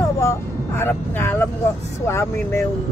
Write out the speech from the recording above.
Apa arep ngalem kok suamine.